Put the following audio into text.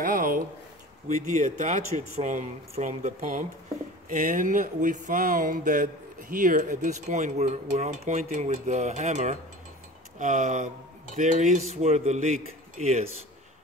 Out, we deattach it from the pump, and we found that here at this point where I'm pointing with the hammer, there is where the leak is.